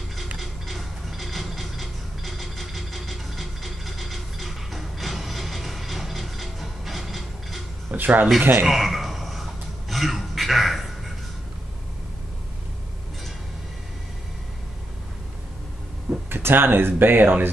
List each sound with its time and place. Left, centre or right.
0.4 s mechanisms: centre
7.9 s speech: right
8.6 s a sound: centre
16.3 s speech: right